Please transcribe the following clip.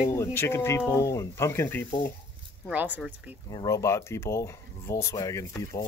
And chicken people and pumpkin people. We're all sorts of people. We're robot people, Volkswagen people.